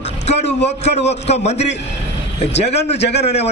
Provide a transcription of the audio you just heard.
ఒక్క మంత్రి జగన్ జగన్ అనే.